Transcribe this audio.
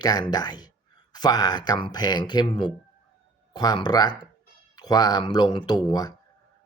การใด ฝ่ากำแพงเข้มมุก ความรัก ความลงตัว